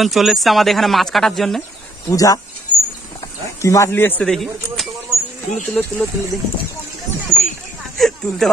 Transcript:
চলে এসছে আমাদের এখানে মাছ কাটার জন্য। পূজা কি মাছ নিয়ে এসছে দেখি, তুলো তুলো তুলো তুলো দেখি, তুলতে।